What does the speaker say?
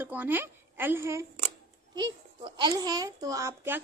कौन है? एल है, ठीक। तो एल है तो आप क्या